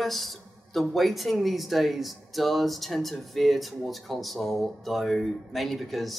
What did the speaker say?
The weighting these days does tend to veer towards console, though, mainly because